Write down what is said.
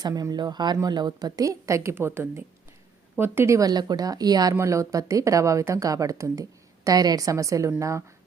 సమయంలో హార్మోన్ల ఉత్పత్తి తగ్గిపోతుంది. ఒత్తిడి వల్ల కూడా ఈ హార్మోన్ల ఉత్పత్తి ప్రభావితం కాబడుతుంది. థైరాయిడ్ సమస్యలున్నా,